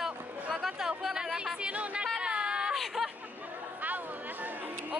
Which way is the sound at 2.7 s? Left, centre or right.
Centre.